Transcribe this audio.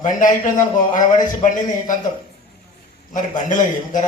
బండి అయిపోయింది అనుకో, ఆడ పడేసి బండిని తంతాడు. మరి బండిలో ఏం ఖరాబ్?